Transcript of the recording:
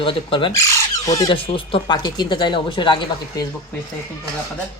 যোগাযোগ করবেন। প্রতিটা সুস্থ পাখি কিনতে চাইলে অবশ্যই রাগি পাখি ফেসবুক পেজ থেকে কিনতে হবে আপনাদের।